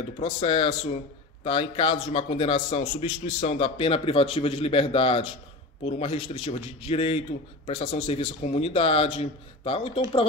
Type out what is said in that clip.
Do processo, tá? Em caso de uma condenação, substituição da pena privativa de liberdade por uma restritiva de direito, prestação de serviço à comunidade, tá? Ou então,